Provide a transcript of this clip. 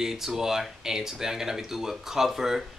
A2R, and today I'm gonna be doing a cover.